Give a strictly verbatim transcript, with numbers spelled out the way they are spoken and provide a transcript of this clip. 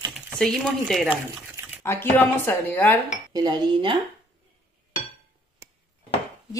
Seguimos integrando. Aquí vamos a agregar la harina. Y